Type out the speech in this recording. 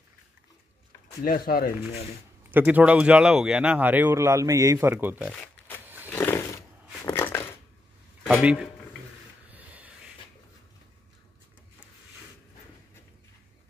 ले सारे लिए, क्योंकि थोड़ा उजाला हो गया ना, हरे और लाल में यही फर्क होता है। अभी।